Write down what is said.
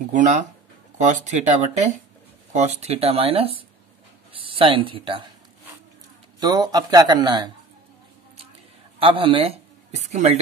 गुणा cos theta बटे cos theta minus sine theta. तो अब क्या करना है, अब हमें इसकी।